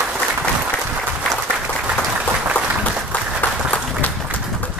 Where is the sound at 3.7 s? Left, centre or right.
Left.